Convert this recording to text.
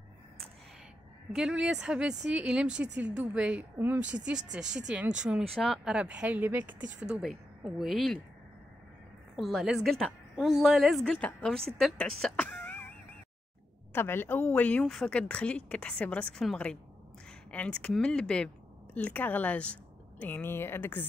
قالوا لي صحاباتي الا مشيتي لدبي وما مشيتيش تعشيتي عند شوميشه راه بحال الا ما كنتيش في دبي. ويلي والله لا زقلتها، والله لا زقلتها، غنمشي حتى نتعشى. طبعا الأول يوم فكتدخلي كتحسي براسك في المغرب، عندك من الباب ال carrelage، يعني هذاك.